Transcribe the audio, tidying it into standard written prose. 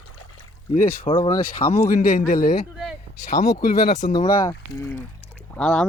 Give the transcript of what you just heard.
ইরে সর্বনাশ, শামুক ইন্ডিয়া ইন্ডিয়ালে শামুক খুলবে না তোমরা। আর আমি।